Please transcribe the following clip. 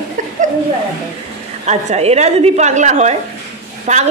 আচ্ছা, এরা যদি পাগলা হয়, পাগলা।